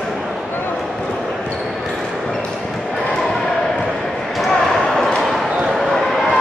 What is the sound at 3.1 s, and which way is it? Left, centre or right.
Basketball bounce, centre.